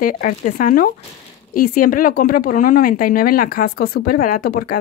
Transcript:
artesano. Y siempre lo compro por $1.99 en la Costco, súper barato por cada.